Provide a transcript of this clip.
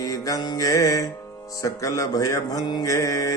गंगे सकल भयभंगे.